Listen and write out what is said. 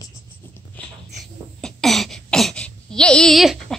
Yay!